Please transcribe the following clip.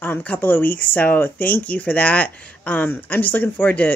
couple of weeks. So thank you for that. I'm just looking forward to